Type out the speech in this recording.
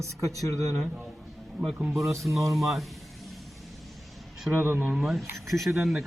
Nasıl kaçırdığını. Bakın burası normal. Şurada normal. Şu köşeden de.